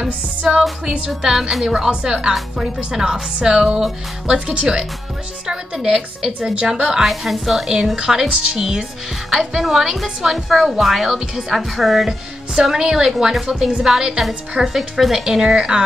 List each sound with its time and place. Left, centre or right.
0.0 s music: right
1.2 s a woman's voice: centre